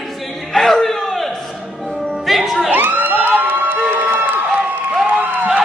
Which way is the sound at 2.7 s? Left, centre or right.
Right.